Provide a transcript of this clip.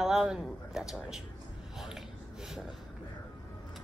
Yellow, and that's orange.